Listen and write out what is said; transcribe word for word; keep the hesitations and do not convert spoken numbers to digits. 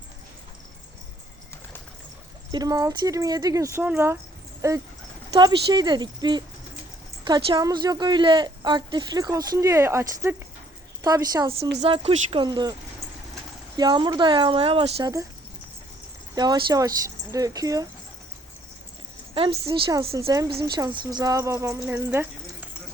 yirmi altı yirmi yedi gün sonra e, tabi şey dedik, bir kaçağımız yok, öyle aktiflik olsun diye açtık. Tabi şansımıza kuş kondu. Yağmur da yağmaya başladı. Yavaş yavaş döküyor. Hem sizin şansınıza hem bizim şansımıza babamın elinde.